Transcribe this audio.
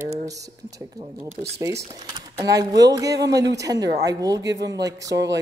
It can take like a little bit of space. And I will give him a new tender. I will give him like sort of like